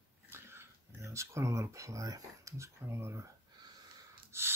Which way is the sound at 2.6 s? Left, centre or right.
Right.